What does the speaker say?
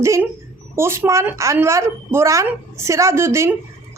Usman, Anwar, Burhan, Sirajuddin,